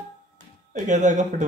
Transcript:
कहता है।